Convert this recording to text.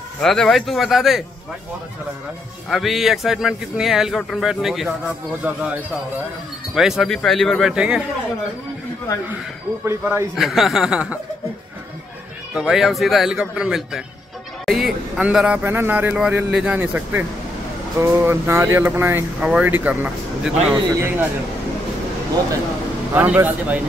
राधे भाई तू बता दे। भाई बहुत अच्छा लग रहा है। अभी एक्साइटमेंट कितनी है हेलीकॉप्टर में बैठने की? बहुत ज्यादा ऐसा हो रहा है भाई, सभी पहली बार बैठेंगे। ऊपरी पर आई। तो भाई अब सीधा हेलीकॉप्टर मिलते हैं। भाई अंदर आप है ना नारियल वारियल ले जा नहीं सकते, तो नारियल अपना अवॉइड ही करना जितना हो सके। हाँ बस।